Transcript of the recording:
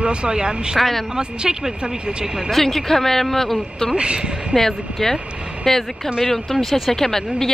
Wrocław'a gelmiştim. Aynen. Ama çekmedi, tabii ki de çekmedi. Çünkü kameramı unuttum. Ne yazık ki. Ne yazık ki kamerayı unuttum. Bir şey çekemedim. Bir